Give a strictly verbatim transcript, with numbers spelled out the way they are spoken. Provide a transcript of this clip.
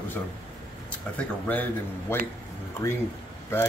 It was a, I think a red and white and green bag.